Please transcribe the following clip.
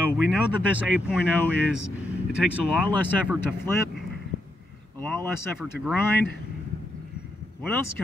We know that this 8.0 is, it takes a lot less effort to flip, a lot less effort to grind. What else can